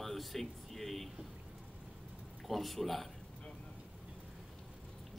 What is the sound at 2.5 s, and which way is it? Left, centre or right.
Speech, centre.